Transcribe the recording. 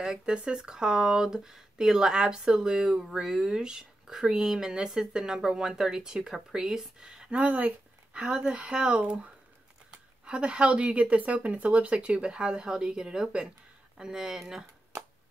This is called the L'Absolu Rouge Cream, and this is the number 132 Caprice. And I was like, how the hell do you get this open? It's a lipstick tube, but how the hell do you get it open? And then